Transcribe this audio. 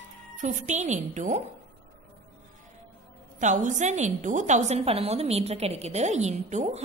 15 into 1000 into 1000 பண்ணும்போது metre கிடைக்குது, into.